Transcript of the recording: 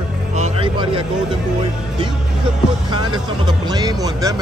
Everybody at Golden Boy. Do you put kind of some of the blame on them?